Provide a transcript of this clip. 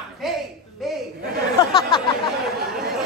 Hey! Hey!